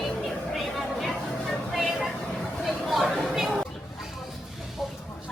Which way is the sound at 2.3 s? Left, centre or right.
Centre.